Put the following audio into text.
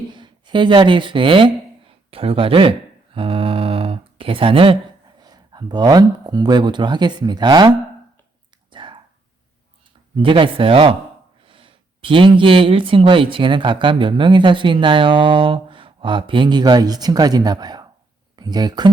세 자릿수의 결과를 계산을 한번 공부해 보도록 하겠습니다. 자, 문제가 있어요. 비행기의 1층과 2층에는 각각 몇 명이 살 수 있나요? 와, 비행기가 2층까지 있나 봐요. 굉장히 큰.